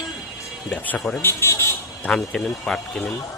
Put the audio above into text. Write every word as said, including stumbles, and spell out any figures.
ব্যবসা করেন, ধান কেনেন, পাট কেনেন।